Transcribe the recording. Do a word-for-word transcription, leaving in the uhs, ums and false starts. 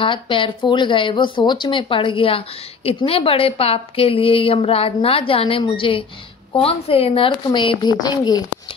हाथ पैर फूल गए। वो सोच में पड़ गया, इतने बड़े पाप के लिए यमराज ना जाने मुझे कौन से नरक में भेजेंगे।